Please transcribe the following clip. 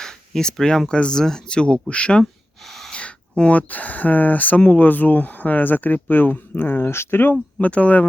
І приямка з цього куща. От, саму лозу закріпив штирьом металевим.